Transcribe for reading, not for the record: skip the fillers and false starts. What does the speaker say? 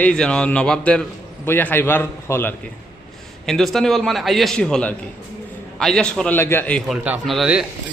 এই যেন নবাবদের বইয়া খাইবার হল আর কি, হিন্দুস্তানি হল মানে আইয়াসি হল আর কি। আইয়াস করার লাগে এই হলটা আপনারা।